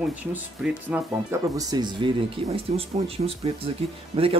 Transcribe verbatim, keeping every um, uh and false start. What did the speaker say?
Pontinhos pretos na palma. Dá pra vocês verem aqui, mas tem uns pontinhos pretos aqui, mas é que a